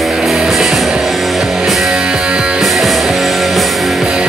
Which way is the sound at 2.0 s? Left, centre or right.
Centre.